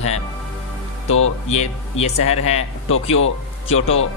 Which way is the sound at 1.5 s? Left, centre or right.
Centre.